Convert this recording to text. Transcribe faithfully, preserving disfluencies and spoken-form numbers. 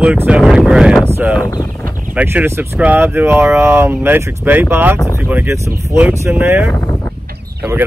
Flukes over the grass. So make sure to subscribe to our um, Matrix Bait Box if you want to get some flukes in there. And we're gonna